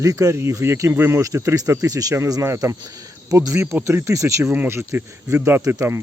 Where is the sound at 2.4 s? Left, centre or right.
Right.